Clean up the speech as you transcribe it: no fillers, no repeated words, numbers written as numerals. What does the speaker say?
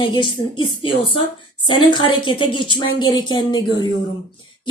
Geçsin istiyorsan senin harekete geçmen gerekenini görüyorum.